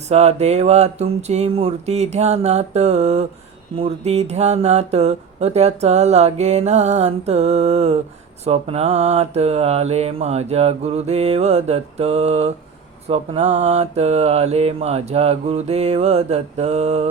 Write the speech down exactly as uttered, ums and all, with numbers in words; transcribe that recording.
सा देवा तुमची मूर्ती ध्यानात, मूर्ती ध्यानात त्याचा लागेना अंत. स्वप्नात आले माझ्या गुरुदेव दत्त, स्वप्नात आले माझ्या गुरुदेव दत्त.